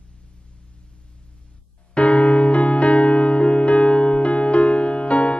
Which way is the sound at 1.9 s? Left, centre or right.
Left.